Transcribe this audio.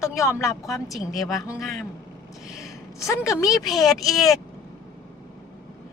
ต้องยอมรับความจริงเด้ว่าเฮางาม ฉันก็มีเพจอีก